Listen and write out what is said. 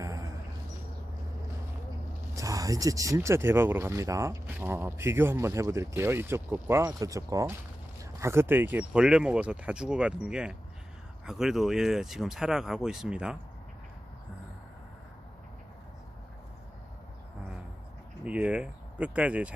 자, 이제 진짜 대박으로 갑니다. 비교 한번 해보드릴게요. 이쪽 것과 저쪽 거. 아, 그때 이게 벌레 먹어서 다 죽어가던 게, 아, 그래도 얘 지금 살아가고 있습니다. 이게 끝까지.